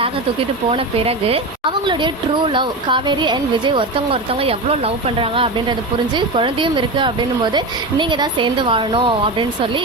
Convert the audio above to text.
பேக்கை தூக்கிட்டு போன பிறகு அவங்களுடைய true love Kaveri and Vijay ஒருத்தவங்க ஒருத்தவங்க எவ்வளோ லவ் பண்ணுறாங்க அப்படின்றத புரிஞ்சு, குழந்தையும் இருக்குது அப்படின்னும் போது நீங்கள் தான் சேர்ந்து வாழணும் அப்படின்னு சொல்லி.